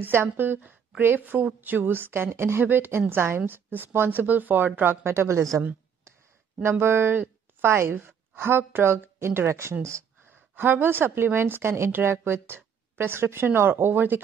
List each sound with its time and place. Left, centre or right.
0.0 s a woman's voice: right
6.6 s a woman's voice: right
10.5 s a woman's voice: right